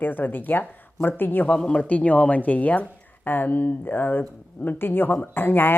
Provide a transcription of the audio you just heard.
ശ്രദ്ധിക്കുക. മൃത്യുഞ്ജയ ഹോമം ചെയ്യുക. മൃത്യുഞ്ജയ ഹോമം.